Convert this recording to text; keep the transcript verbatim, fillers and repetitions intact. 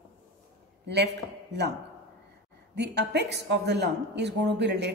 Left lung. The apex of the lung is going to be related.